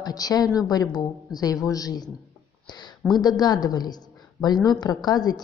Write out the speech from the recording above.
Отчаянную борьбу за его жизнь. Мы догадывались, больной проказой.